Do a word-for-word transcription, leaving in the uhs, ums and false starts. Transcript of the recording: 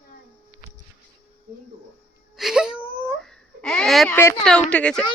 পেটটা উঠে গেছে।